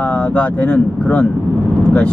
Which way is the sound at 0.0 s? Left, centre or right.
Centre.